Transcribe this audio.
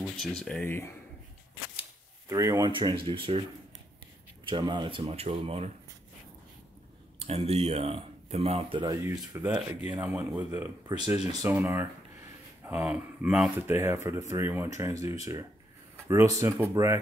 Which is a 3-in-1 transducer, which I mounted to my trolling motor. And the mount that I used for that, again, I went with a PrecisionSonar mount that they have for the 3-in-1 transducer. Real simple bracket.